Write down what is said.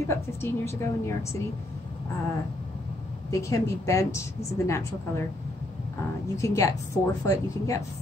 About 15 years ago in New York City. They can be bent. These are the natural color. You can get 4 foot, you can get